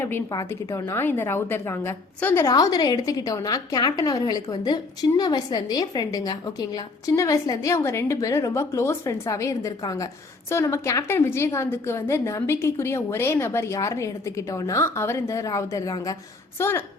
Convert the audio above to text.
அப்படின்னு பார்த்துக்கிட்டோம்னா இந்த ரவுதர் தாங்க. ஸோ இந்த ராவுதரை எடுத்துக்கிட்டோம்னா கேப்டன் அவர்களுக்கு வந்து சின்ன வயசுல இருந்தே ஃப்ரெண்டுங்க. ஓகேங்களா? சின்ன வயசுல இருந்தே அவங்க ரெண்டு பேரும் ரொம்ப க்ளோஸ் ஃப்ரெண்ட்ஸாவே இருந்திருக்காங்க. ஸோ நம்ம கேப்டன் விஜயகாந்துக்கு வந்து நம்பிக்கைக்குரிய ஒரே நபர் யாருன்னு எடுத்துக்கிட்டோம்னா அவர் இந்த ராவுதர் தாங்க. ஸோ